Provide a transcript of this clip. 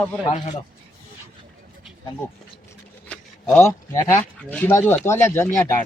હાલ હેડો. ચંગુ. હો મેઠા, ઈ બાજુ હતો અલ્યા જન ન્યા.